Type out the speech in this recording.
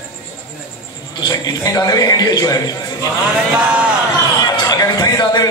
تساں اتھائیں رہندے وے، انڈیا چوں آئے وے؟ اچھا، اگر اتھائیں رہندے وے